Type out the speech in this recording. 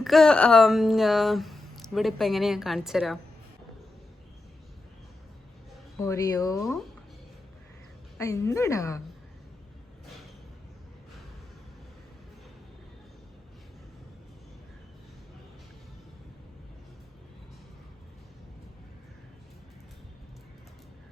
നിങ്ങൾക്ക് ഇവിടെ ഇപ്പം എങ്ങനെ ഞാൻ കാണിച്ചു തരാം. ഓറിയോ, എന്താടാ?